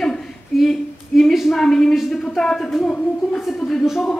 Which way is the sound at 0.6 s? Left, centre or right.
Centre.